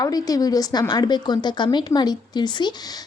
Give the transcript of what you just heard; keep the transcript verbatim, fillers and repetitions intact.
ಯಾವ ರೀತಿ ವೀಡಿಯೋಸ್ನ ಮಾಡಬೇಕು ಅಂತ ಕಮೆಂಟ್ ಮಾಡಿ ತಿಳಿಸಿ.